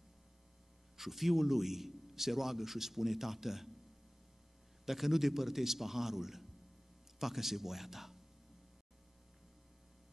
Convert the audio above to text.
Și fiul lui se roagă și spune: Tată, dacă nu depărtezi paharul, facă-se voia ta.